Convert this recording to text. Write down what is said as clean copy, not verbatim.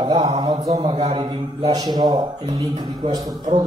Da Amazon, magari vi lascerò il link di questo prodotto.